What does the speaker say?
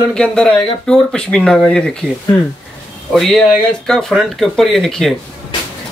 के अंदर आएगा प्योर पश्मीना का, ये देखिए। और ये आएगा इसका फ्रंट के ऊपर, ये देखिए।